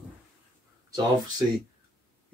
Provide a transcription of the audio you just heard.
So obviously.